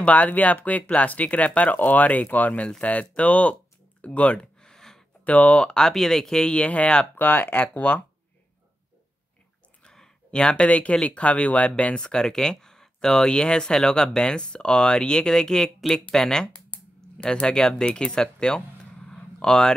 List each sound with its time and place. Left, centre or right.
0.0 s speech: left
4.4 s a sound: centre
5.2 s speech: left
5.8 s speech: centre
6.5 s speech: left
7.2 s speech: left
7.7 s speech: left
9.8 s speech: centre
19.0 s a sound: centre